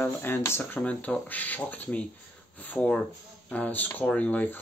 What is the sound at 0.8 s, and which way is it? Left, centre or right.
Speech, centre.